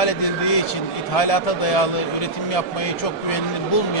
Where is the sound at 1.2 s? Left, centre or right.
Left.